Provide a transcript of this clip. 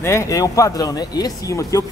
Né? É o padrão, né? Esse imã aqui é o que